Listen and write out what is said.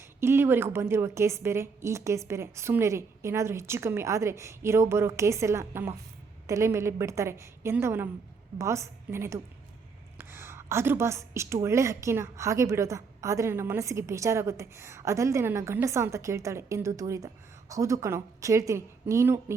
ಇಲ್ಲಿವರೆಗೂ ಬಂದಿರುವ ಕೇಸ್ ಬೇರೆ, ಈ ಕೇಸ್ ಬೇರೆ. ಸುಮ್ಮನೆ ರೀ, ಏನಾದರೂ ಹೆಚ್ಚು ಕಮ್ಮಿ ಆದರೆ ಇರೋ ಬರೋ ಕೇಸೆಲ್ಲ ನಮ್ಮ ತಲೆ ಮೇಲೆ ಬಿಡ್ತಾರೆ ಎಂದವನ ಬಾಸ್ ನೆನೆದು. ಆದರೂ ಬಾಸ್, ಇಷ್ಟು ಒಳ್ಳೆ ಹಕ್ಕಿನ ಹಾಗೆ ಬಿಡೋದಾ? ಆದರೆ ನನ್ನ ಮನಸ್ಸಿಗೆ ಬೇಜಾರಾಗುತ್ತೆ. ಅದಲ್ಲದೆ ನನ್ನ ಗಂಡಸ ಅಂತ ಕೇಳ್ತಾಳೆ ಎಂದು ದೂರಿದ. ಹೌದು ಕಣೋ, ಕೇಳ್ತೀನಿ. ನೀನು.